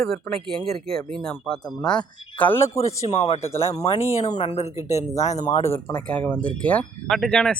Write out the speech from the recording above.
விற்பனைக்கு எங்கே இருக்குது அப்படின்னு நம்ம பார்த்தோம்னா, கள்ளக்குறிச்சி மாவட்டத்தில் மணி எனும் நண்பர்கிட்ட இருந்து தான் இந்த மாடு விற்பனைக்காக வந்திருக்கு. மாட்டுக்கான.